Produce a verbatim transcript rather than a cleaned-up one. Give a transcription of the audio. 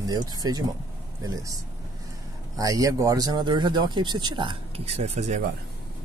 Neutro, freio de mão. Beleza. Aí agora o examinador já deu ok pra você tirar. O que que você vai fazer agora?